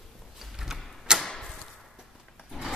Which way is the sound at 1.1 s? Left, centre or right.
Centre.